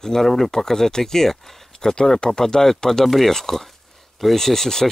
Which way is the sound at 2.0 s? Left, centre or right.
Left.